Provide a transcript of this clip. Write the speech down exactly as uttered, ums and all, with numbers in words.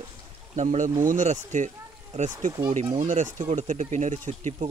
നമ്മൾ മൂന്ന് rest rest കൂടി മൂന്ന് റെസ്റ്റ് കൊടുത്തിട്ട് പിന്നെ ഒരു ചുറ്റിപ്പ്.